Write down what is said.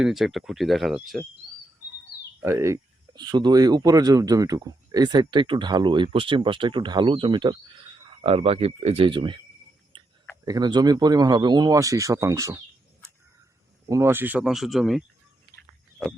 নিচে একটা খুঁটি দেখা যাচ্ছে। আর এই শুধু এই উপরের জমিটুকু, এই সাইডটা একটু ঢালু, এই পশ্চিম পাশটা একটু ঢালু জমিটার, আর বাকি এই যে জমি, এখানে জমির পরিমাণ হবে 79 শতাংশ, 79 শতাংশ জমি।